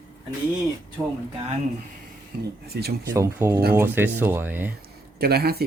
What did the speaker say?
อันนี้โชว์เหมือนกัน นี่สีชมพู ชมพูสวย 750